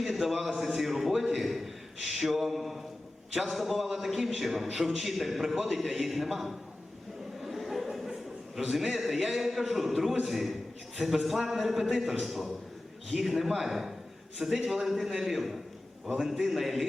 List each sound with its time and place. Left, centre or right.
0.0 s a man's voice: centre
7.4 s a sound: centre
8.9 s a man's voice: centre